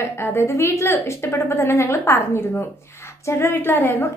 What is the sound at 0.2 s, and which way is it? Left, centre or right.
A woman's voice, left.